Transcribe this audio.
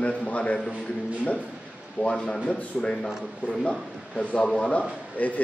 መሀል ያለውን ግንኙነት በዋናነት እሱ ላይ እናተኩርና ከዛ በኋላ።